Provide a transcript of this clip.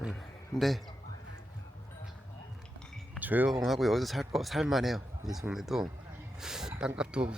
근데 조용하고 여기서 살만해요. 이 동네도 땅값도.